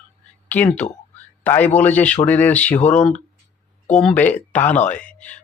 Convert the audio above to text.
কিন্তু তাই বলে যে শরীরের শিহরণ কমবে তা নয়।